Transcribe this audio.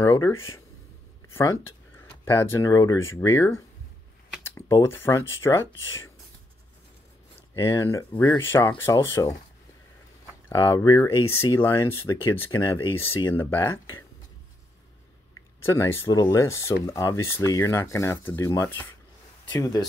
Rotors front, pads and rotors rear, both front struts, and rear shocks also. Rear AC lines so the kids can have AC in the back. It's a nice little list, so obviously you're not going to have to do much to this.